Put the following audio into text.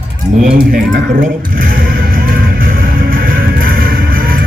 เมืองแห่งนักรบ